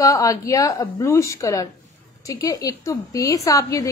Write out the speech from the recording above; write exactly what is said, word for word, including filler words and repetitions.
आ गया bluish colour, ठीक है। एक तो बेस आप ये।